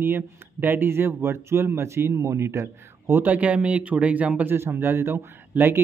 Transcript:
है, that is a virtual machine monitor. होता क्या है, मैं एक छोटे एग्जांपल से समझा देता हूँ। लाइक।